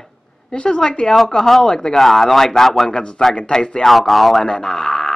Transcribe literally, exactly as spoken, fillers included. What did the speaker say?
It's just like the alcoholic. They go, oh, I don't like that one because I can taste the alcohol in it. Ah.